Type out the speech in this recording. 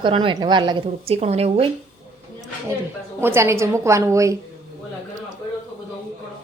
કરવાનું હોય એટલે વાર લાગે, થોડુંક ચીકણું ને એવું હોય ને, એટલે ઊંચા નીચું મૂકવાનું હોય. ઓલા ઘરમાં પડ્યો તો બધો ઉકળો.